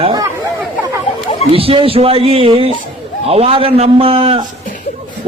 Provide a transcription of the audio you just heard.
ವಿಶೇಷವಾಗಿ ಅವಾಗ ನಮ್ಮ.